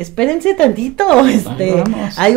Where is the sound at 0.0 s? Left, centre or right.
Left.